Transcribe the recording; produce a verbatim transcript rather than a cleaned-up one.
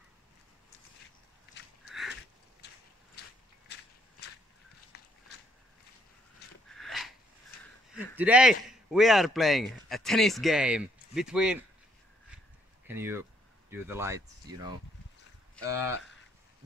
Today we are playing a tennis game between... Can you do the lights, you know? Uh,